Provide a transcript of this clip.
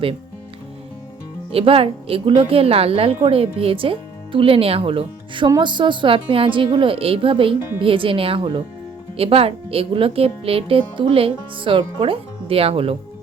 এবার এগুলোকে লাল লাল করে ভেজে তুলে নেওয়া হলো। সমস্ত সয়া পেঁয়াজিগুলো এইভাবেই ভেজে নেওয়া হলো। এবার এগুলোকে প্লেটে তুলে সার্ভ করে দেয়া হলো।